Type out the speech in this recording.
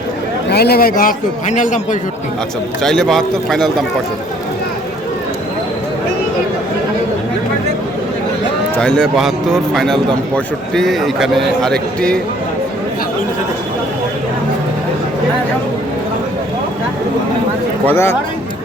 চাইলে ভাই 72, ফাইনাল দাম 65। আচ্ছা, চাইলে 72, ফাইনাল দাম 65। চাইলে 72, ফাইনাল দাম 65। এখানে আরেকটি। কদা?